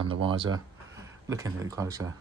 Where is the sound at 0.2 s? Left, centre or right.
Centre.